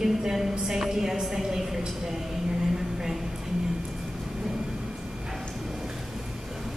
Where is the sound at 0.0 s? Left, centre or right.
Centre.